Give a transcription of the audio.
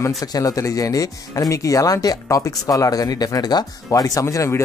Comment సెక్షన్లో తెలియజేయండి. And మీకు ఎలాంటి టాపిక్స్ కావాలో అడగండి, డెఫినెట్గా వాటికి సంబంధించిన వీడియో.